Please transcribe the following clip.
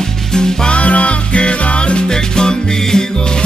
para quedarte conmigo.